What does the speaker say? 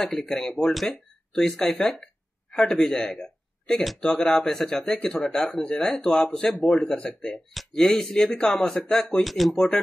Click करेंगे bold पे तो इसका इफेक्ट हट भी जाएगा। ठीक है, तो अगर आप ऐसा चाहते हैं कि थोड़ा डार्क नजर आए तो आप उसे बोल्ड कर सकते हैं। ये इसलिए भी काम आ सकता है, कोई इंपॉर्टेंट।